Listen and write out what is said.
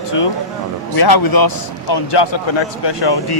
We have with us on Jalsa Connect Special the